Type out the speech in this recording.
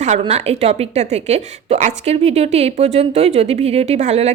ধারণা এই টপিকটা থেকে। তো আজকের ভিডিওটি এই পর্যন্তই। যদি ভিডিওটি ভালো লাগে।